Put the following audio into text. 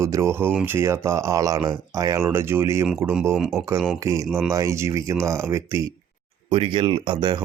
ദ്രോഹവും ചെയ്യാത്ത ആളാണ്. അയാളുടെ ജോലിയും കുടുംബവും ഒക്കെ നോക്കി നന്നായി ജീവിക്കുന്ന വ്യക്തി. ഒരിക്കൽ അദ്ദേഹം.